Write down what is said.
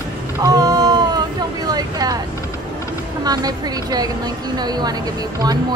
Oh, don't be like that. Come on, my pretty Dragon Link. You know you want to give me one more.